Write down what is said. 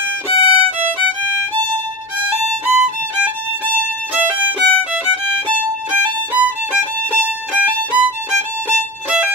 (no speech)